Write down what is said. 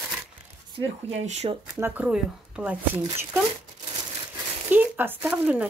Сверху я еще накрою полотенчиком и оставлю на